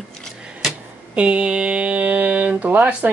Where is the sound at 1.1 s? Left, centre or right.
Centre.